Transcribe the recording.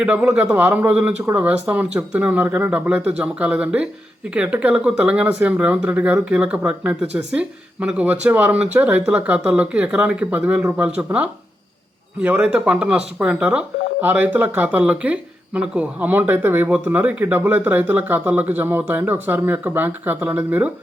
ఈ డబ్బులు గత వారం రోజుల నుంచి కూడా వేస్తామని చెప్తూనే ఉన్నారు, కానీ డబ్బులు అయితే జమ కాలేదండి. ఇక ఎట్టకేలకు తెలంగాణ సీఎం రేవంత్ రెడ్డి గారు కీలక ప్రకటన అయితే చేసి మనకు వచ్చే వారం నుంచే రైతుల ఖాతాల్లోకి ఎకరానికి 10,000 రూపాయల చొప్పున ఎవరైతే పంట నష్టపోయి ఉంటారో ఆ రైతుల ఖాతాల్లోకి మనకు అమౌంట్ అయితే వేయబోతున్నారు. ఇక ఈ డబ్బులు అయితే రైతుల ఖాతాల్లోకి జమ అవుతాయండి. ఒకసారి మీ యొక్క బ్యాంక్ ఖాతాలు అనేది మీరు